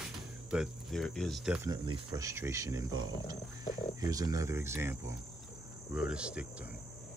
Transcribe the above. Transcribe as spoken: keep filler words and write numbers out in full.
But there is definitely frustration involved. Here's another example, Rhodostictum.